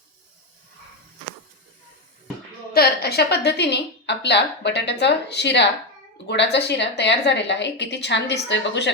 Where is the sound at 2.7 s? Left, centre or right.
Left.